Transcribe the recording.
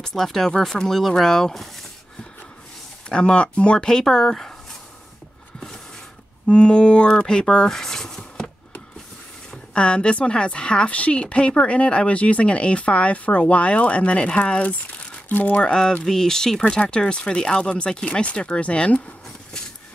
Left over from LuLaRoe. More paper. More paper. This one has half sheet paper in it. I was using an A5 for a while, and then it has more of the sheet protectors for the albums I keep my stickers in.